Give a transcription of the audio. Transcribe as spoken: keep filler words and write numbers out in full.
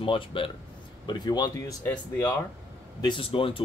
much better. But if you want to use S D R, this is going to